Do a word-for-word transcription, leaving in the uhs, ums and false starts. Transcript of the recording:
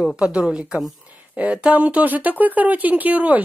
Под роликом. Там тоже такой коротенький ролик.